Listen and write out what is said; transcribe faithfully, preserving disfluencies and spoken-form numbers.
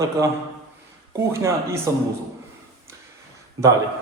Така кухня і санвузол. Далі.